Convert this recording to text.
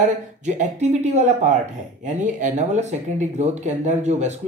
जो एक्टिविटी वाला पार्ट है, यानी anomalous secondary growth के अंदर जो वेस्कुलर